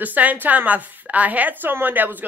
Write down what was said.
The same time, I had someone that was going